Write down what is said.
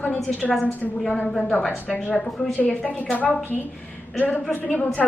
Koniec jeszcze razem z tym bulionem blendować, także pokrójcie je w takie kawałki, żeby to po prostu nie był cały